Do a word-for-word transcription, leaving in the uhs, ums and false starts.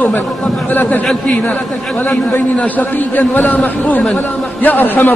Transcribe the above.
ولا تجعل فينا ولا من بيننا شقيا ولا محروما يا أرحم.